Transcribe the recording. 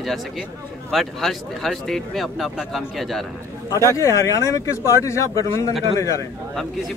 जा सके, but her state में अपना अपना काम किया जा रहा है। आकाश जी, हरियाणा में किस पार्टी से आप गठबंधन करने जा रहे हैं? हम किसी